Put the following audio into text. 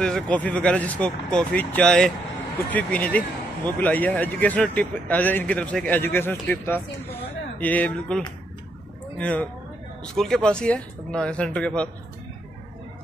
जैसे कॉफ़ी वगैरह, जिसको कॉफ़ी चाय कुछ भी पीनी थी वो पिलाई है। Educational trip as इनकी तरफ से एक एजुकेशनल ट्रिप था। ये बिल्कुल स्कूल के पास ही है, अपना सेंटर के पास।